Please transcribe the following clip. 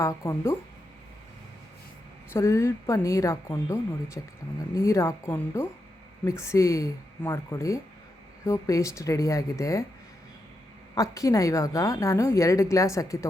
ಹಾಕ್ಕೊಂಡು ಸ್ವಲ್ಪ ನೀರು ಹಾಕ್ಕೊಂಡು ನೋಡಿ, ಚಕ್ಕೆ ಲವಂಗ ನೀರು ಹಾಕ್ಕೊಂಡು ಮಿಕ್ಸಿ ಮಾಡ್ಕೊಳ್ಳಿ. ಸೊ ಪೇಸ್ಟ್ ರೆಡಿಯಾಗಿದೆ. ಅಕ್ಕಿನ ಇವಾಗ ನಾನು 2 ಗ್ಲಾಸ್ ಅಕ್ಕಿ.